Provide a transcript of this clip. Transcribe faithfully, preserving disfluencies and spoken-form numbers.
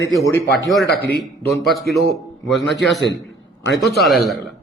ती होडी पाठीवर टाकली, दोन पाच किलो वजनाची असेल, आणि तो चालायला लागला.